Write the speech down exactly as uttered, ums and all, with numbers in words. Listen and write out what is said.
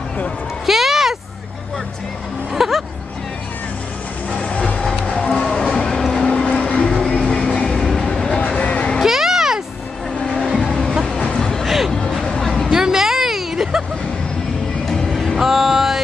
Kiss! Good work, team. Kiss! You're married! Oh.